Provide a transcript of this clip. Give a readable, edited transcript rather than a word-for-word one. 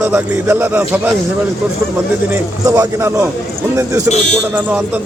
ಇದೆಲ್ಲ ನಾನು ಸಮಾಜ ಸೇವೆಗಳಿಗೆ ತೋರಿಸ್ಕೊಂಡು ಬಂದಿದ್ದೀನಿ. ವಾಸ್ತವವಾಗಿ ನಾನು ಮುಂದಿನ ದಿವಸಗಳು ಕೂಡ ನಾನು ಅಂತ.